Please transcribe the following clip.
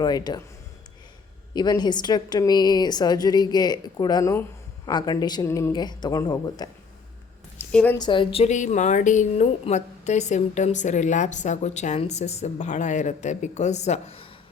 Even hysterectomy ಸರ್ಜರಿಗೆ ಕೂಡ ಆ condition ನಿಮಗೆ ತೊಗೊಂಡು ಹೋಗುತ್ತೆ. ಈವನ್ ಸರ್ಜರಿ ಮಾಡಿನೂ ಮತ್ತೆ ಸಿಮ್ಟಮ್ಸ್ ರಿಲ್ಯಾಪ್ಸ್ ಆಗೋ ಚಾನ್ಸಸ್ ಬಹಳ ಇರುತ್ತೆ, because.